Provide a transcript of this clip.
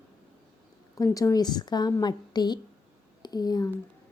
కొంచెం ఇసుక, మట్టి.